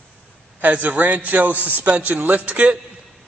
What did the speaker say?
Has a Rancho suspension lift kit.